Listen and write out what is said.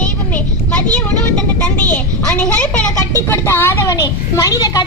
தெய்வமே, மதிய உணவு தந்த தந்தையே, அணைகள் பல கட்டி கொடுத்த ஆதவனே, மனித.